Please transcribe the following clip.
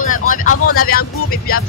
Avant, on avait un groupe et puis après.